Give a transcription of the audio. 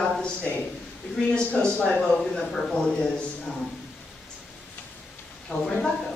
The state. The green is coast live oak and the purple is California black oak.